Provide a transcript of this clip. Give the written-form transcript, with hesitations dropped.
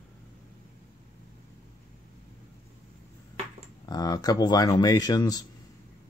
A couple Vinylmations.